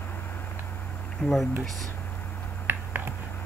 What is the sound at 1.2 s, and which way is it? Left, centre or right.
Speech, centre.